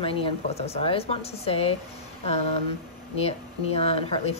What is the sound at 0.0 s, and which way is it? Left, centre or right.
Speech, centre.